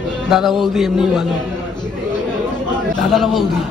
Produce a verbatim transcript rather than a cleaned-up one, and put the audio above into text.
দাদা বৌদি এমনি ভালো, দাদা না বৌদি।